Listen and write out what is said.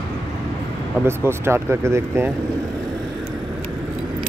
अब इसको स्टार्ट करके देखते हैं।